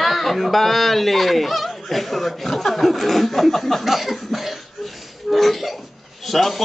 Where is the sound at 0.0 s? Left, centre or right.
Centre.